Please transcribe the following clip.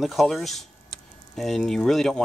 The colors, and you really don't want